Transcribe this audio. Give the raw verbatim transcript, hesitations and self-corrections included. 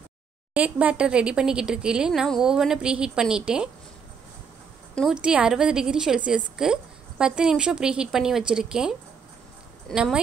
Cake batter ready பண்ணிக்கிட்டு இருக்கையிலே நான் ஓவனை ப்ரீஹீட் பண்ணிட்டேன். நூற்றி அறுபது டிகிரி செல்சியஸ்க்கு பத்து நிமிஷம் ப்ரீஹீட் பண்ணி வச்சுருக்கேன். நம்ம.